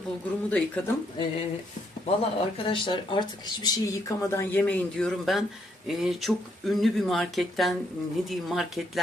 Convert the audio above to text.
Bulgurumu da yıkadım. Valla arkadaşlar, artık hiçbir şeyi yıkamadan yemeyin diyorum ben. Çok ünlü bir marketten, ne diyeyim, marketler.